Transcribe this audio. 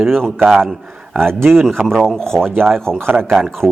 เรื่องของการ ยื่นคำร้องขอย้ายของข้าราชการครู